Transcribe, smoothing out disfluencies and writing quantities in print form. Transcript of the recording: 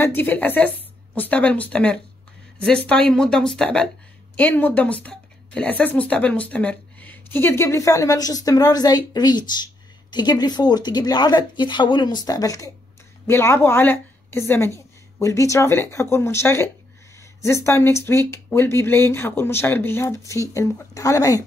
دي في الأساس مستقبل مستمر. This time مدة مستقبل، in مدة مستقبل، في الأساس مستقبل مستمر. تيجي تجيب لي فعل ملوش استمرار زي reach، تجيب لي for، تجيب لي عدد، يتحولوا لمستقبل تام. بيلعبوا على الزمنين. Will be traveling هكون منشغل. This time next week will be playing هكون منشغل باللعب في المول. تعالى بقى هنا.